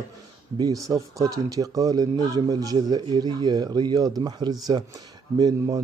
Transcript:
بصفقة انتقال النجم الجزائري رياض محرز من.